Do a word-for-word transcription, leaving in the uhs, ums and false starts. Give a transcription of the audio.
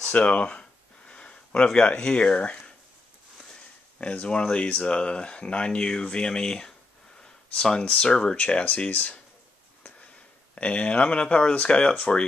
So what I've got here is one of these uh, nine U V M E Sun server chassis, and I'm gonna power this guy up for you.